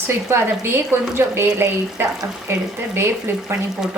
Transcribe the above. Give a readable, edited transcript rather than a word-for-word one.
So இப்போ அதை அப்படியே கொஞ்சம் அப்படியே லைட்டாக எடுத்து அப்படியே ஃப்ளிப் பண்ணி போட்டோம்.